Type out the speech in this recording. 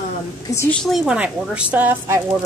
Because usually when I order stuff, I order